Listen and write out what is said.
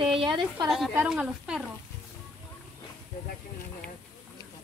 Ya desparasitaron a los perros.